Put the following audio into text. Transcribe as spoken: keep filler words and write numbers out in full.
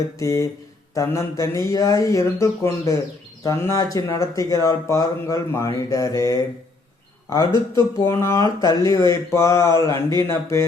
தன்னந்தனியாய் இருந்து கொண்டு தன்னாட்சி நடத்துகிறாள் பாருங்கள் மானிடரே. அடுத்து போனால் தள்ளி வைப்பாள் அண்டின பேர்.